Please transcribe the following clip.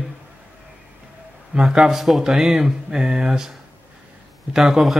מעקב ספורטאים, אז ניתן לעקוב אחרי.